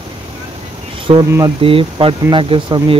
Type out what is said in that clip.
सोन नदी पटना के समीप।